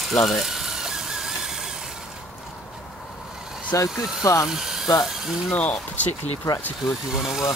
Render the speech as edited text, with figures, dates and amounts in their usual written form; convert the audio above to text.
Love it. So good fun, but not particularly practical if you want to work.